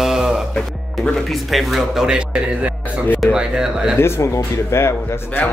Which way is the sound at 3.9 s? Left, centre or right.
Left.